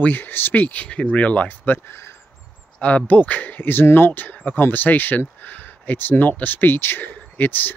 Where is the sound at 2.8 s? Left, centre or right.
Left.